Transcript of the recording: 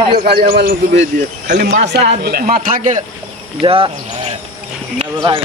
खाली हमरा लग तू भेज दिए। खाली माथा के जा।